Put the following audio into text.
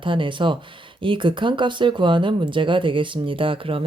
나타내서 이 극한값을 구하는 문제가 되겠습니다. 그러면